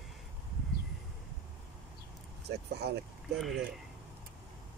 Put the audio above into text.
امسك في حالك تعمل إيه؟